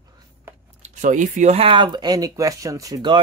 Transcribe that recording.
So if you have any questions regarding